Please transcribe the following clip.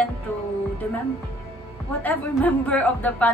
To the whatever member of the